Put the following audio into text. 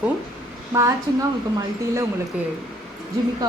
மேட்சிங்காக உங்களுக்கு மல்டியில் உங்களுக்கு ஜிமிக்கா.